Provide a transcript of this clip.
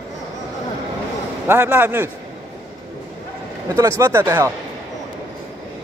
Läheb, läheb nüüd. Nüüd tuleks võte teha.